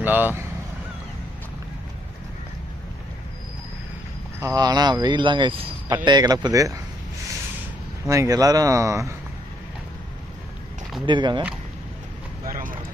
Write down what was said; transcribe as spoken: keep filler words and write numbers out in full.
ஆனால் வெயில் தான் கைஸ் பட்டையை கிளப்புது. ஆனால் இங்கே எல்லாரும் எப்படி இருக்காங்க?